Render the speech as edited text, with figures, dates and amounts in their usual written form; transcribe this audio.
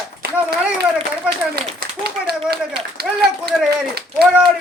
நம்ம அழகு வர கருப்பசாமி கூப்பிட்ட குரலுக்கு வெள்ள குதிரை ஏறி ஓடோடி.